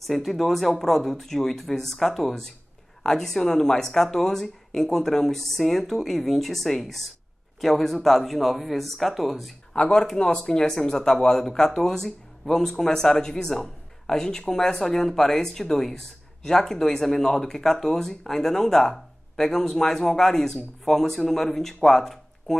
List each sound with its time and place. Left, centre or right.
0.0 s speech: centre
9.8 s speech: centre
21.8 s a sound: centre